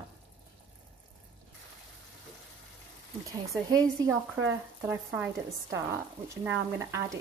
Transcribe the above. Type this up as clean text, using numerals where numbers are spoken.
Okay, so here's the okra that I fried at the start, which now I'm going to add it